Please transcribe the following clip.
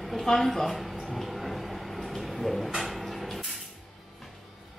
Kanin pa. Wala.